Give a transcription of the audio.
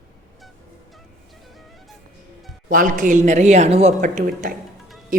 வாழ்க்கையில் நிறைய அனுபவப்பட்டு விட்டாய்.